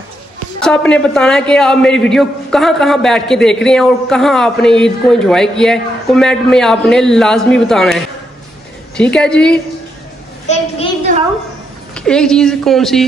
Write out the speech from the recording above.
आपने बताना है कि आप मेरी वीडियो कहाँ कहाँ बैठ के देख रहे हैं और कहाँ आपने ईद को एंजॉय किया है, कमेंट में आपने लाजमी बताना है, ठीक है जी। एक चीज़ दिखाऊं? एक चीज़ कौन सी?